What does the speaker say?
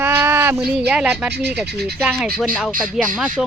ค่ะมื้อนี้ยายรัดมัดมีกะสิสั่งให้เพิ่นเอากระเบื้องมาส่ง